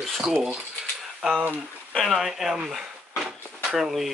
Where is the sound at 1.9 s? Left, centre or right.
Centre.